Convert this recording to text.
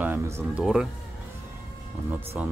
Из Андорры.